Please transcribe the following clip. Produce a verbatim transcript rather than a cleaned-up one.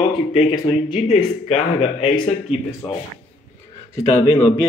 Que tem questão de descarga é isso aqui, pessoal. Você tá vendo, ó, bem